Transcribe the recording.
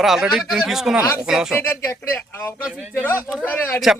Already నేను తీసుకున్నాను. ఒక నిమిషం. చేయడానికి ఎక్కడ అవకాశం ఇచ్చారో ఒకసారి.